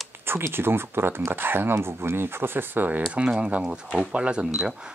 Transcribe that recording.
초기 기동 속도라든가 다양한 부분이 프로세서의 성능 향상으로 더욱 빨라졌는데요.